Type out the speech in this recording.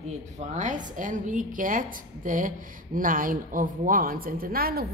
The advice, and we get the Nine of Wands. And the Nine of